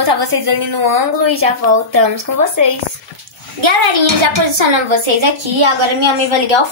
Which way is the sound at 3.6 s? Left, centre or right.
Right.